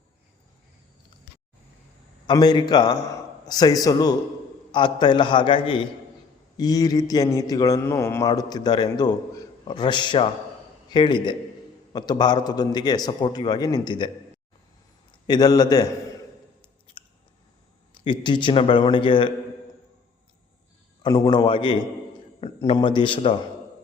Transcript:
America ಸಹಿಸಲು ಆಗ್ತಾಯಿಲ್ಲ. ಹಾಗಾಗಿ ಈ ರೀತಿಯ ನೀತಿಗಳನ್ನು ಮಾಡುತ್ತಿದ್ದಾರೆ ಎಂದು ರಷ್ಯಾ ಹೇಳಿದೆ ಮತ್ತು ಭಾರತದೊಂದಿಗೆ ಸಪೋರ್ಟಿವ್ ಆಗಿ ನಿಂತಿದೆ. ಇದಲ್ಲದೆ ಇತ್ತೀಚಿನ ಬೆಳವಣಿಗೆ ಅನುಗುಣವಾಗಿ ನಮ್ಮ ದೇಶದ.